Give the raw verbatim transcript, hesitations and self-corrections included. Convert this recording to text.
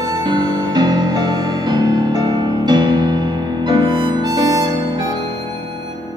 (no speech)